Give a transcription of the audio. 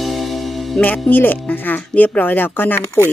แมทนี่แหละนะคะ เรียบร้อยแล้วก็นำปุ๋ย